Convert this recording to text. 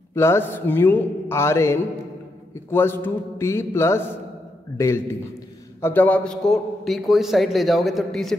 Plus mu R N equals to T plus del T. अब जब आप इसको टी को इस साइड ले जाओगे तो टी से।